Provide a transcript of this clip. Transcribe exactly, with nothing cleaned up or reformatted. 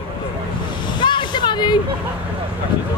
Go, somebody!